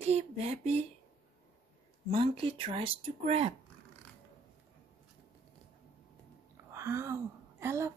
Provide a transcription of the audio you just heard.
Baby monkey tries to grab. Wow, elephant.